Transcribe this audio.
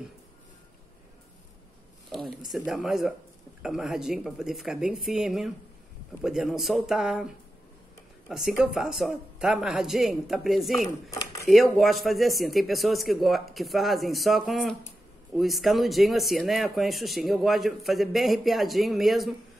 Olha, você dá mais amarradinho pra poder ficar bem firme, pra poder não soltar. Assim que eu faço, ó. Tá amarradinho, tá presinho. Eu gosto de fazer assim. Tem pessoas que fazem só com os canudinhos assim, né? Com a xuxinha. Eu gosto de fazer bem arrepiadinho mesmo.